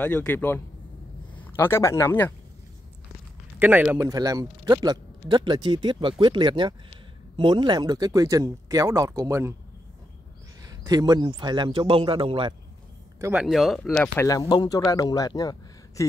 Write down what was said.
Chưa kịp luôn. Đó, các bạn nắm nha. Cái này là mình phải làm rất là chi tiết và quyết liệt nhá. Muốn làm được cái quy trình kéo đọt của mình thì mình phải làm cho bông ra đồng loạt. Các bạn nhớ là phải làm bông cho ra đồng loạt nha. Thì